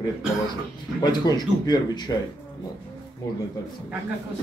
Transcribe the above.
Предположил. Потихонечку первый чай, можно и так сказать.